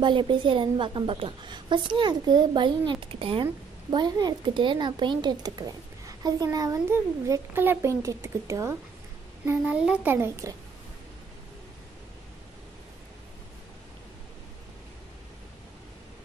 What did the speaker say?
பால் எப்படி செய்கிறதுன்னு பார்க்கலாம். ஃபஸ்ட்டு நான் அதுக்கு பலூன் எடுத்துக்கிட்டேன். பலூன் எடுத்துக்கிட்டு நான் பெயிண்ட் எடுத்துக்கிறேன். அதுக்கு நான் வந்து red colour paint எடுத்துக்கிட்டு நான் நல்லா தடவிக்கிறேன்.